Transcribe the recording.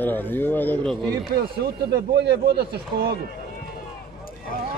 Nije ovaj dobra borba. Stipe, se u tebe bolje boda sa špagom.